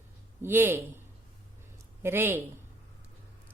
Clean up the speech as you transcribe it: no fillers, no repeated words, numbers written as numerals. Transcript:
ये, रे.